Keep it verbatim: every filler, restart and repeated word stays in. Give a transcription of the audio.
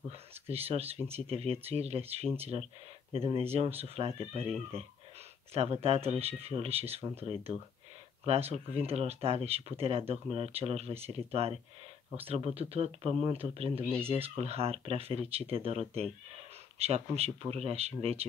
Cu scrisori sfințite, viețuirile sfinților de Dumnezeu însuflate, Părinte. Slavă Tatălui și Fiului și Sfântului Duh! Glasul cuvintelor tale și puterea dogmelor celor veselitoare au străbătut tot pământul prin dumnezeescul har, prea fericite Dorotei, și acum și pururea și în vecii.